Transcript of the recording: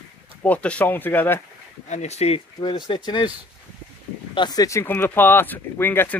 But they're sewn together, and you see where the stitching is. That stitching comes apart, wind gets